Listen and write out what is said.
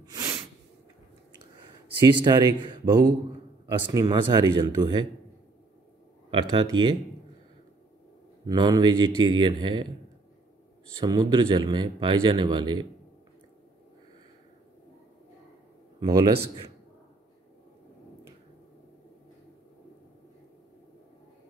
सी star एक बहु असनी मांसाहारी जंतु है, अर्थात ये नॉन वेजिटेरियन है। समुद्र जल में पाए जाने वाले मोलस्क।